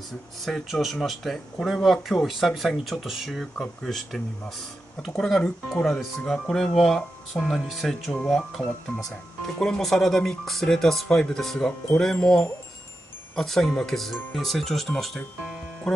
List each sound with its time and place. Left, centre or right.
0.5 s speech: centre